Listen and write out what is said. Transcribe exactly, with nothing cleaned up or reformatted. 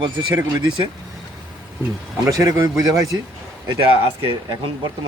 বলছে সেরকমই দিছে, আমরা সেরকমই বুঝে পাইছি। এটা আজকে এখন বর্তমান।